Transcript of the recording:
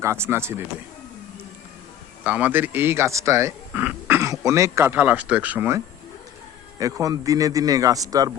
গাছ না ছিঁড়লে। তা আমাদের এই গাছটায় অনেক কাঁঠাল আসতো এক সময়, এখন দিনে দিনে গাছটার।